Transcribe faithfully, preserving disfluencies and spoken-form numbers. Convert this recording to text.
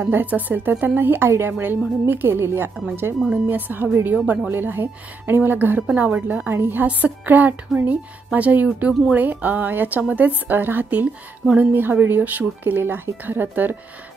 बांधायचं असेल तर त्यांना ही आयडिया मिळेल म्हणून मी केलेली आहे, म्हणजे म्हणून मी असा हा व्हिडिओ बनवलेला आहे. आणि मला घर पण आवडलं आणि ह्या सगळ्या आठवणी माझ्या यूट्यूबमुळे याच्यामध्येच राहतील म्हणून मी हा व्हिडिओ शूट केलेला आहे खरं तर.